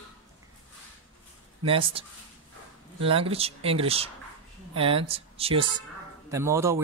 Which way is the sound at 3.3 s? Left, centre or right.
Centre.